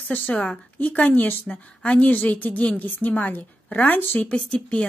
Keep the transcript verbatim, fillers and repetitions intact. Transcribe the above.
США. И, конечно, они же эти деньги снимали раньше и постепенно.